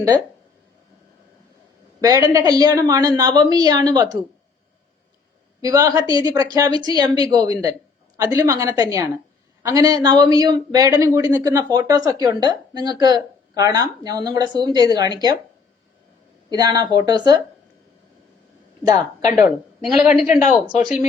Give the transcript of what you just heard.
വേടന്റെ കല്യാണമാണ്, നവമിയാണ് വധു. വിവാഹ തീയതി പ്രഖ്യാപിച്ച് MV Govindan. അതിലും അങ്ങനെ തന്നെയാണ്. അങ്ങനെ നവമിയും വേടനും കൂടി നിൽക്കുന്ന ഫോട്ടോസൊക്കെ ഉണ്ട്, നിങ്ങൾക്ക് കാണാം. ഞാൻ ഒന്നും കൂടെ സൂം ചെയ്ത് കാണിക്കാം. ഇതാണ് ആ ഫോട്ടോസ്. ഇതാ കണ്ടോളൂ, നിങ്ങൾ കണ്ടിട്ടുണ്ടാവും സോഷ്യൽ.